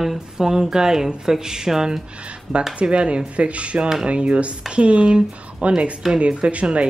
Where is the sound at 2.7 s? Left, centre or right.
Right.